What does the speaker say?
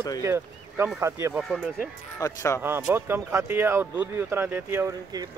कम खाती है बफेलो से। अच्छा। हाँ, बहुत कम खाती है और दूध भी उतना देती है और इनकी।